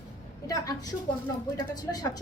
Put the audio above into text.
এটা 890 টাকা ছিল, 700।